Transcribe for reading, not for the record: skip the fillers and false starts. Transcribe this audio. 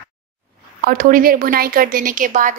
और थोड़ी देर भुनाई कर देने के बाद।